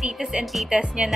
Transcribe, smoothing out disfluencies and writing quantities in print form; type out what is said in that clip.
Titos and titas niya.